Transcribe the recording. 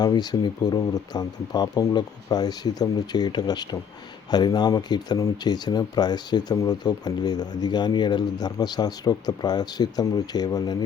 పూర్వ వృత్తాంతం. పాపములకు ప్రాయశ్చిత్తములు చేయుట కష్టం. హరినామ కీర్తనము చేసిన ప్రాయశ్చిత్తములతో పనిలేదు. అదిగాని యెడల ధర్మశాస్త్రోక్త ప్రాయశ్చిత్తములు చేయవలెనని.